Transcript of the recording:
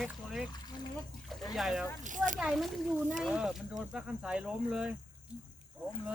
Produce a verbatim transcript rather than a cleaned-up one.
ตัวเล็ก ตัวใหญ่แล้ว ตัวใหญ่มันอยู่ใน เออ มันโดนปลาคันใสล้มเลย ล้มเลย